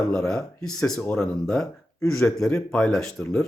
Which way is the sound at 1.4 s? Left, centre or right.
Centre.